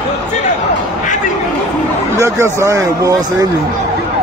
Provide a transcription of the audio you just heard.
Ndị ekesa anyị gba ọsọ enyi m.